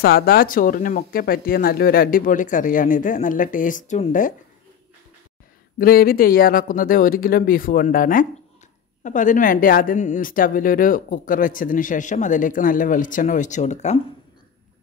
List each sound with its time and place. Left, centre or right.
0.0 s a woman's voice: left
5.8 s a woman's voice: left